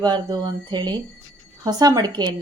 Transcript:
ಬಾರ್ದು ಅಂಥೇಳಿ ಹೊಸ ಮಡಿಕೆಯನ್ನು.